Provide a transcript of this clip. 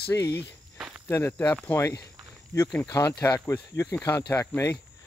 See, then at that point you can contact me.